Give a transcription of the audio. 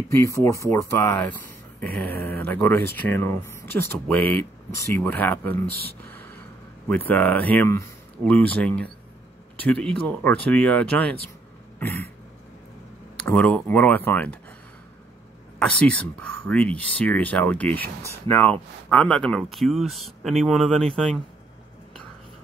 P445, and I go to his channel just to wait and see what happens with him losing to the Eagle or to the Giants. What do I find? I see some pretty serious allegations. Now, I'm not going to accuse anyone of anything.